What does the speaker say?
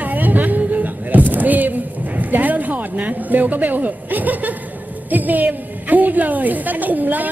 บีม อย่าให้เราถอดนะ เบลก็เบลเหอะ พี่บีม พูดเลย ตะตุ่มเลย